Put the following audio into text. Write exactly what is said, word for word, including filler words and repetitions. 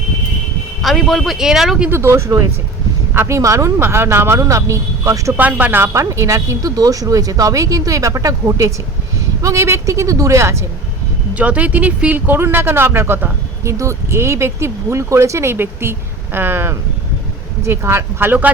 আমি বলবো এনারও কিন্তু দোষ রয়েছে। আপনি মানুন না মানুন, আপনি কষ্ট পান বা না পান, এনার কিন্তু দোষ রয়েছে, তবেই কিন্তু এই ব্যাপারটা ঘটেছে। এবং এই ব্যক্তি কিন্তু দূরে আছেন, যতই তিনি ফিল করুন না কেন আপনার কথা, কিন্তু এই ব্যক্তি ভুল করেছেন। এই ব্যক্তি যে ভালো কাজ।